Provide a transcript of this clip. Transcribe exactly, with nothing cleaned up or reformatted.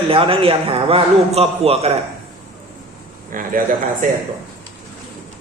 แล้วนักเรียนหาว่ารูปครอบครัวก็ได้ อ่าเดี๋ยวจะพาแทรกก่อน